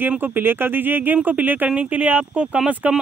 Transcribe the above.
Game को play कर दीजिए। गेम को प्ले करने के लिए आपको कम से कम